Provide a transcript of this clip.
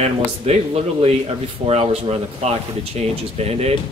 Animals, they literally every 4 hours around the clock had to change his Band-Aid.